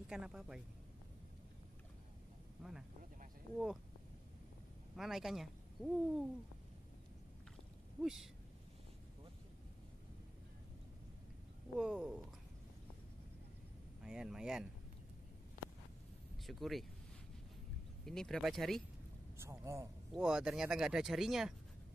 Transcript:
Ikan apa-apa ini? Mana? Wow. Mana ikannya? Wush. Wow. Lumayan, lumayan. Syukuri. Ini berapa jari? Songo. Wah, ternyata nggak ada jarinya.